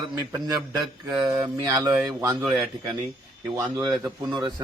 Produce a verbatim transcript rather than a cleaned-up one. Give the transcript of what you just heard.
मी पंजाब डख अ, मी आलो आहे वांजोळ या ठिकाणी. हे वांजोळ्याचं पुनर्वसन.